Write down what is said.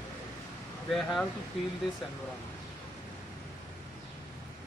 They have to feel this environment.